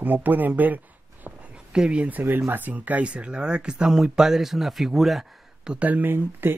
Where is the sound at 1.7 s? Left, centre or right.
Centre.